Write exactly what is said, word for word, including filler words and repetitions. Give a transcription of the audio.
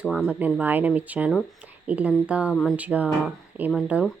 So ఆమెకు నేను వాయనం ఇచ్చాను. ఇల్లంతా మంచిగా ఏమంటారు.